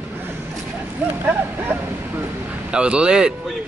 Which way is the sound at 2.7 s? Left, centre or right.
Right.